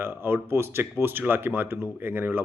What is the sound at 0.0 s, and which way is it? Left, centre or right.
Speech, right.